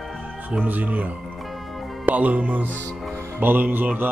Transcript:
Suyumuz iniyor. Balığımız orada.